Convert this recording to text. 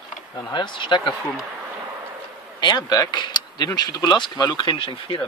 An hei ass de Stecker vum Airbag, deen hunn ech virdru lass gemaach, elo kréien ech eng Feeler.